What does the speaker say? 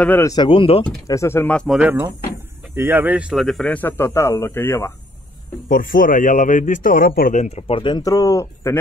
A ver el segundo, este es el más moderno y ya veis la diferencia total, lo que lleva. Por fuera ya lo habéis visto, ahora por dentro. Por dentro tenemos